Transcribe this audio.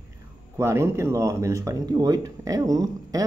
49 menos 48 é 1, é